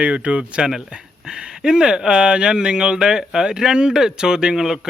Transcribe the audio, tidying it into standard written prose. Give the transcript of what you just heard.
YouTube channel. ഇന്ന് ഞാൻ നിങ്ങളുടെ രണ്ട് ചോദ്യങ്ങൾക്ക്